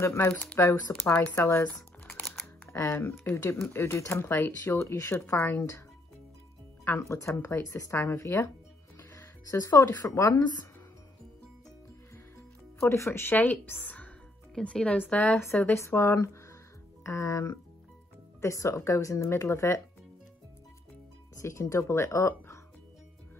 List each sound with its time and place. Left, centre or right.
0.0 s speech: left
1.6 s crumpling: left
2.7 s speech: left
6.8 s speech: left
7.6 s speech: left
8.0 s speech: left
9.6 s speech: left
10.3 s speech: left
12.8 s speech: left
13.4 s a woman's voice: left
21.4 s speech: left